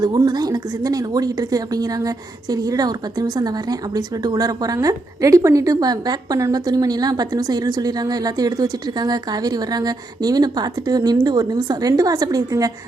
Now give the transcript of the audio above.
அது ஒன்று தான் எனக்கு சிந்தனையில் ஓடிக்கிட்டு இருக்கு அப்படிங்கிறாங்க. சரி இருடா ஒரு 10 நிமிஷம் தான் வர்றேன் அப்படின்னு சொல்லிட்டு உள்ளார போகிறாங்க. ரெடி பண்ணிட்டு பேக் பண்ணணுமா துணிமணிலாம் 10 நிமிஷம் இருன்னு சொல்லிடுறாங்க. எல்லாத்தையும் எடுத்து வச்சுட்டு இருக்காங்க. காவேரி வர்றாங்க. நிவினை பார்த்துட்டு நின்று ஒரு நிமிஷம் ரெண்டு வாசப்படி இருக்குங்க.